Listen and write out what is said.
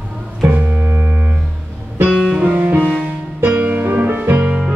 (no speech)